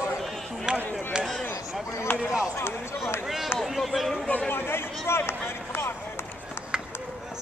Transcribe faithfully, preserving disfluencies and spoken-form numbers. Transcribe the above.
Too much there, Ben. Not gonna hit it out. Here we go, Benny. Here we go, Benny. Now you're driving, Benny. Come on.